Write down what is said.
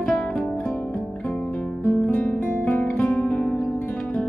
(no speech)